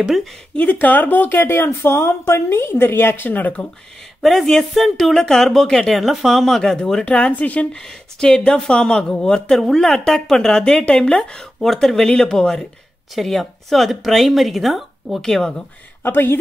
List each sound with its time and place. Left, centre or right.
0.7 s speech: left
1.3 s a woman's voice: left
4.2 s speech: centre
6.6 s speech: centre; by 7.6 s left
8.2 s speech: centre
15.2 s speech: centre
16.0 s speech: left